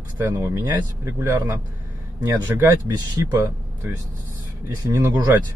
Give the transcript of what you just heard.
Постоянно его менять регулярно, не отжигать без щипа, то есть если не нагружать.